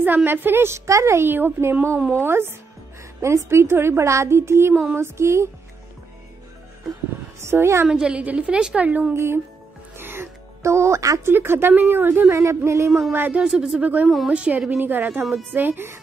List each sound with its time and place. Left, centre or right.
0.0 s a woman's voice: right
7.3 s a woman's voice: right
7.9 s a woman's voice: centre
9.1 s a woman's voice: right
9.9 s music: right
11.2 s a woman's voice: right
13.4 s a woman's voice: centre
13.7 s a woman's voice: centre
14.0 s a woman's voice: centre
14.3 s a woman's voice: centre